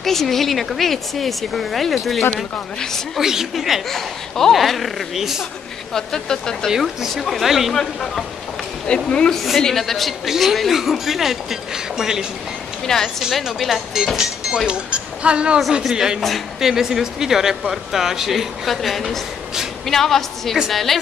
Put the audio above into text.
Käisime Helinaga WC-s ja kui me välja tulime, Vaatame kaamerasse. Oli Piret närvis. Oot. Ja juhtus siuke nali, et me unustasime Helina teeb shitpriksi meile. Lennupiletid. Ma helisin. Mina jätsin lennupiletid koju. Halloo, Kadri-Ann, teeme sinust videoreportaaži. Kadri-Annist. Mina avastasin.